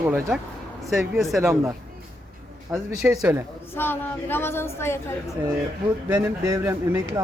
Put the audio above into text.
Olacak. Sevgi ve selamlar. Aziz, bir şey söyle. Sağ ol abi. Ramazan Usta yeter. Bu benim devrem emekli.